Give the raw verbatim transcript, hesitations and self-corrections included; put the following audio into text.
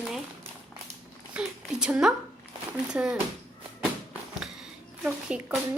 네. 미쳤나? 아무튼 이렇게 있거든요.